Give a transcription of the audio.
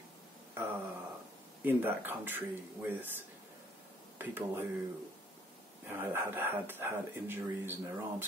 in that country with people who had had injuries in their arms.